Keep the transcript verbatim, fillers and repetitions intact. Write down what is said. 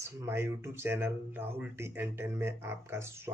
My YouTube channel Rahul T N ten में आपका स्वागत।